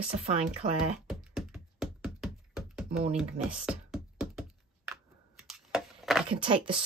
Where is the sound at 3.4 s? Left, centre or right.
Centre.